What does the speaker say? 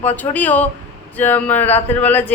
বছরই ও রাতের বেলা।